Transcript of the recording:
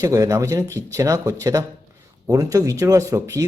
고요. 나머지는 기체나 고체다. 오른쪽 위쪽으로 갈수록.